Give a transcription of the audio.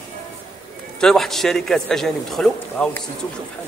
حتى واحد الشركات أجانب دخلوا عاود سلتو مشاو بحال.